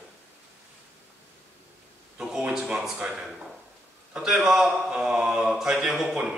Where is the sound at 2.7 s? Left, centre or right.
Centre.